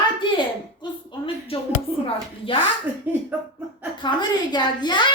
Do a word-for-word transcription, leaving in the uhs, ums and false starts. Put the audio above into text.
Adem. Kız onu cavur suratlı ya. Kameraya geldi ya.